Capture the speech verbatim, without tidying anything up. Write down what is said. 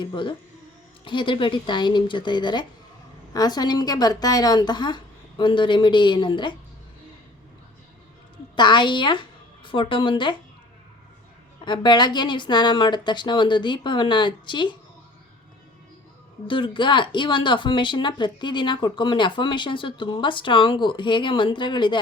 ಇರ್ಬೋದು. ಹೆದರಬೇಡಿ, ತಾಯಿ ನಿಮ್ಮ ಜೊತೆ ಇದ್ದಾರೆ. ಸೊ ನಿಮಗೆ ಬರ್ತಾ ಇರೋಂತಹ ಒಂದು ರೆಮಿಡಿ ಏನಂದರೆ, ತಾಯಿಯ ಫೋಟೋ ಮುಂದೆ ಬೆಳಗ್ಗೆ ನೀವು ಸ್ನಾನ ಮಾಡಿದ ತಕ್ಷಣ ಒಂದು ದೀಪವನ್ನು ಹಚ್ಚಿ ದುರ್ಗಾ ಈ ಒಂದು ಅಫರ್ಮೇಷನ್ನ ಪ್ರತಿದಿನ ಕೊಟ್ಕೊಂಬನ್ನಿ. ಅಫರ್ಮೇಷನ್ಸು ತುಂಬ ಸ್ಟ್ರಾಂಗು, ಹೇಗೆ ಮಂತ್ರಗಳಿದೆ.